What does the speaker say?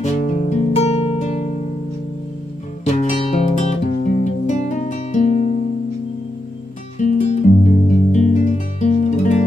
(no speech)